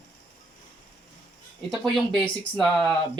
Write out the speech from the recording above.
Ito po yung basics na.